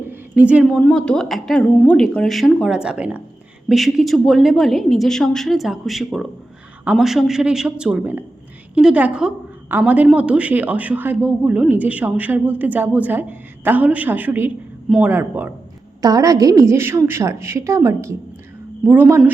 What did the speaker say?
নিজের মন মতো একটা রুমও ডেকোরেশন করা যাবে না। বেশি কিছু বললে বলে নিজের সংসারে যা খুশি করো, আমার সংসারে এসব চলবে না। কিন্তু দেখো, আমাদের মতো সেই অসহায় বউগুলো নিজের সংসার বলতে যা বোঝায় তা হলো শাশুড়ির মরার পর। তার আগে নিজের সংসার, সেটা আবার কি? বুড়ো মানুষ।